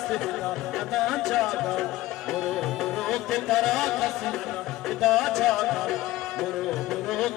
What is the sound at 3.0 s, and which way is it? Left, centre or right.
Music, centre.